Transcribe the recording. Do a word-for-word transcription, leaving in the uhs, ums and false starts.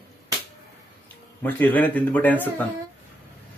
Mostly ಇರುವೆನೇ ತಿಂದ್ಬಿಟ್ಟೆ ಅನ್ಸುತ್ತೆ ನಾನು.